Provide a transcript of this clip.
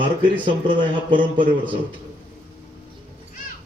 वारकरी संप्रदाय हा परंपरेवर चालतो.